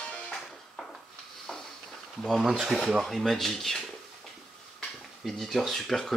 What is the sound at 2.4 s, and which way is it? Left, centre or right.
Speech, centre.